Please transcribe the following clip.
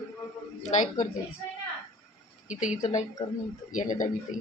Like करते. इथं इथं लाईक कर ना, इथं याला दाबी इथं.